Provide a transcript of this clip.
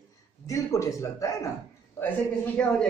दिल को ठेस लगता है ना। तो ऐसे केस में क्या हो जाएगा?